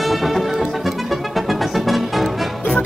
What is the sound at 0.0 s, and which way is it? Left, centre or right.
Music, centre.